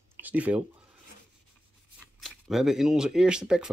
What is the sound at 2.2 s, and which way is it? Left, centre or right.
Speech, centre.